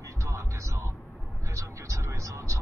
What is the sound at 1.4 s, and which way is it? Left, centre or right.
Vehicle, right.